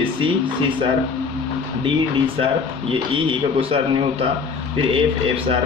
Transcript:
C, C sharp, D, D sharp, ये ई, ई का कोई शार्प नहीं होता, फिर F, F sharp.